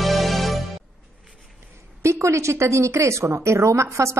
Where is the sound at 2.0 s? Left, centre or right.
Right.